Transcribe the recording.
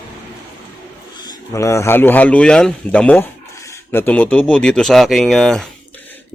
Mga halo-halo yan, damo na tumutubo dito sa aking